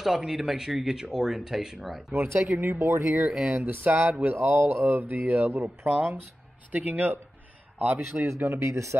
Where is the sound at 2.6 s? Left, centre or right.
Right.